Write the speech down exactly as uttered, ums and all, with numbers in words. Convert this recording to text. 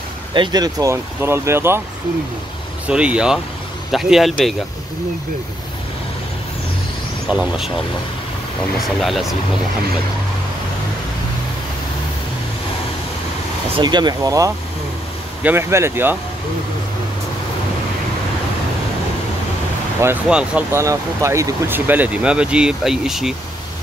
إيش درت هون؟ ذرة البيضاء؟ سوريا. سوريا، تحتيها البيقة. البيقة. الله ما شاء الله، اللهم صل على سيدنا محمد. بس القمح وراه قمح بلدي. ها يا اخوان الخلطة أنا اخلطها ايدي كل شيء بلدي، ما بجيب اي شيء.